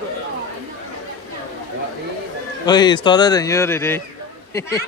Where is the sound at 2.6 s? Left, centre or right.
Centre.